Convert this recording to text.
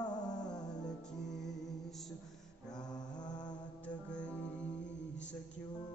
बालक येशू रात गइसक्यो।